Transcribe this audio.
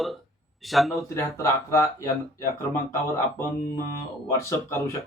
967311 या क्रमांकावर आपण व्हॉट्सअप करू शकता.